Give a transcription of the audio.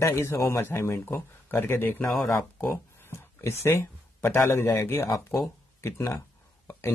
इस home assignment को करके देखना और आपको इससे पता लग जाएगा कि आपको कितना।